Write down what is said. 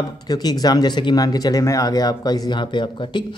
क्योंकि एग्ज़ाम जैसे कि मान के चले मैं आ गया आपका इस यहाँ पे आपका, ठीक।